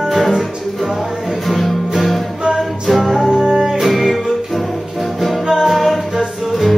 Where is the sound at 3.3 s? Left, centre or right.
Centre.